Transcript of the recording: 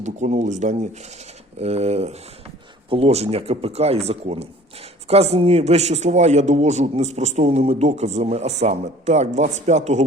Виконувались дані положення КПК і закону. Вказані вищі слова я довожу неспростовними доказами, а саме, так, 25